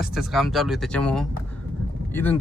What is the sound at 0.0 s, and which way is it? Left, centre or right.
Speech, centre.